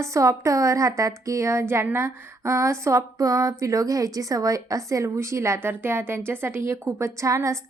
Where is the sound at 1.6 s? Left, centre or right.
Right.